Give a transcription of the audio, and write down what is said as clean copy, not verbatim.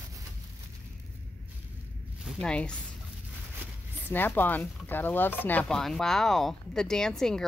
Nice. Snap-on. Gotta love Snap-on. Wow. The dancing girl.